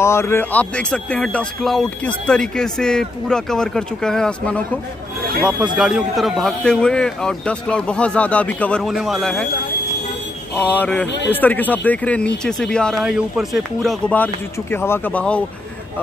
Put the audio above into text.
और आप देख सकते हैं डस्ट क्लाउड किस तरीके से पूरा कवर कर चुका है आसमानों को। वापस गाड़ियों की तरफ भागते हुए, और डस्ट क्लाउड बहुत ज़्यादा अभी कवर होने वाला है। और इस तरीके से आप देख रहे हैं नीचे से भी आ रहा है, ये ऊपर से पूरा गुबार जो चूँकि हवा का बहाव।